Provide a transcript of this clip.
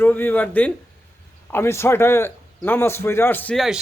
রবিবার দিন আমি 6টায় নামাজ পড়ে আসছি।